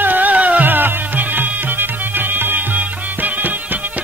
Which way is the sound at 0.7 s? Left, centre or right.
Right.